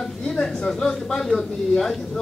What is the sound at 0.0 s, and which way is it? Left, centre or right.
Speech, centre.